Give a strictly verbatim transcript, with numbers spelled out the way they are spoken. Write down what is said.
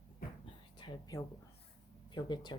잘 벽, 벽에 잘.